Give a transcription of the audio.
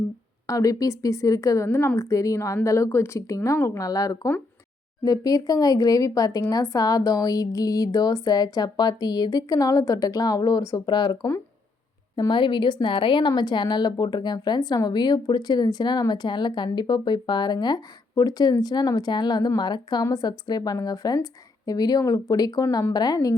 அப்படியே piece piece இருக்கிறது வந்து நமக்கு தெரியணும். அந்த அளவுக்கு வச்சுக்கிட்டிங்கன்னா உங்களுக்கு நல்லாயிருக்கும். இந்த பீர்க்கங்காய் கிரேவி பார்த்திங்கன்னா சாதம், இட்லி, தோசை, சப்பாத்தி எதுக்குனாலும் தொட்டுக்கலாம். அவ்வளோ ஒரு சூப்பராக இருக்கும். இந்த மாதிரி வீடியோஸ் நிறைய நம்ம சேனலில் போட்டிருக்கேன் ஃப்ரெண்ட்ஸ். நம்ம வீடியோ பிடிச்சிருந்துச்சுன்னா நம்ம சேனலை கண்டிப்பாக போய் பாருங்கள். பிடிச்சிருந்துச்சுன்னா நம்ம சேனலை வந்து மறக்காமல் சப்ஸ்கிரைப் பண்ணுங்கள் ஃப்ரெண்ட்ஸ். இந்த வீடியோ உங்களுக்கு பிடிக்கும்னு நம்புகிறேன். நீங்கள்.